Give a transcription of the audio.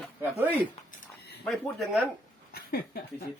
แบบ เฮ้ย ไม่พูดอย่างนั้น พี่ชิด